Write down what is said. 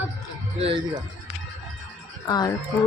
আর পুরো।